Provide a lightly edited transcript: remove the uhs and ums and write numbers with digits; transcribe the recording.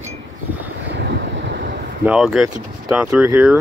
Now I'll get down through here.